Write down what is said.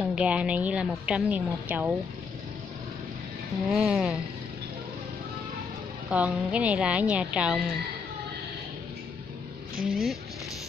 Gà này như là 100.000 một chậu. Còn cái này là ở nhà trồng.